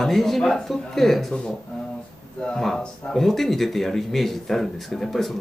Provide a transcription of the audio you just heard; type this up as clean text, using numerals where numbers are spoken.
マネージメントって、まあ、表に出てやるイメージってあるんですけど、やっぱり。